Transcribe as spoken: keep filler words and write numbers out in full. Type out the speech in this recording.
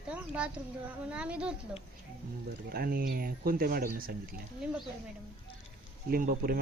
Bathroom धुवा म्हणून आम्ही धुतलो. बरं बरं आणि कोणत्या मॅडमने सांगितलं? लिंबापुरी मॅडम. लिंबापुरे.